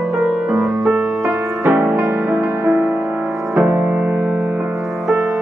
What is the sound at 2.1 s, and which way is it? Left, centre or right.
Music, right.